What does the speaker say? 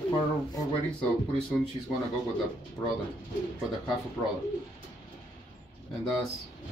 Her already, so pretty soon she's gonna go with the brother, for the half a brother. And that's